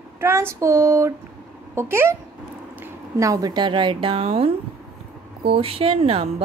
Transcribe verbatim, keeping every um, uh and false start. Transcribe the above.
Transport. Okay. Now beta write down question number.